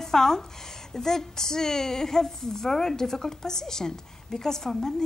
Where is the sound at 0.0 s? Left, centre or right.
Centre.